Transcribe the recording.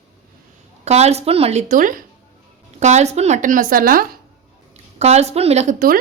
1/4 spoon மல்லித்தூள், 1/4 spoon mutton masala, 1/4 spoon மிளகுத்தூள்.